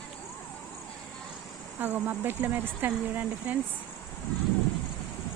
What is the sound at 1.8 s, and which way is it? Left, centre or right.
Speech, right.